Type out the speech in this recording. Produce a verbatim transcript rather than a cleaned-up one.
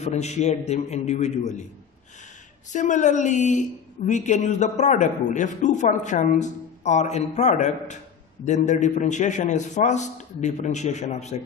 Differentiate them individually. Similarly, we can use the product rule. If two functions are in product, then the differentiation is first, differentiation of second.